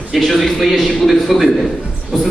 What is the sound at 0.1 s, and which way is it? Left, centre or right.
A man's voice, centre.